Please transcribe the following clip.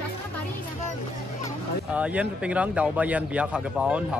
Ian ripengrang da·oba ian bia ka·gipaon.